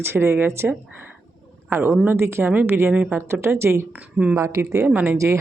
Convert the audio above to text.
ছেড়ে গেছে। আর অন্যদিকে আমি বিরিয়ানির পাত্রটা যেই বাটিতে, মানে যেই